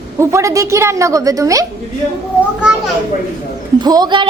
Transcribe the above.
উপরে দিয়ে কি রান্না করবে তুমি? ভোগ আর।